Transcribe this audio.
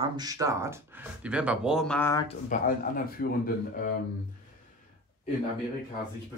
Am Start. Die werden bei Walmart und bei allen anderen führenden in Amerika sich